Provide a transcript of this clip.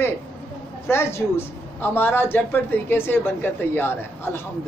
Fresh juice हमारा झटपट तरीके से बनकर तैयार है। अल्हम्दुलिल्लाह।